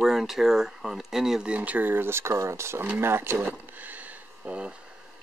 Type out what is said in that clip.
Wear and tear on any of the interior of this car. It's immaculate.